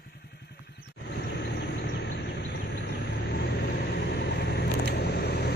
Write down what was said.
(no speech)